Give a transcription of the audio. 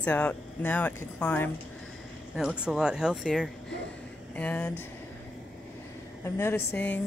Out now it can climb and it looks a lot healthier. And I'm noticing